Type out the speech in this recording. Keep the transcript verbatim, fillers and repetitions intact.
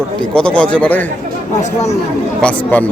কত কছে পারে? পাঁচপান্ন।